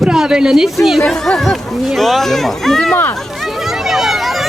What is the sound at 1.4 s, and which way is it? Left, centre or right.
Speech, centre.